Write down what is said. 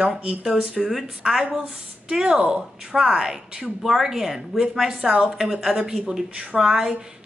Don't eat those foods, I will still try to bargain with myself and with other people to try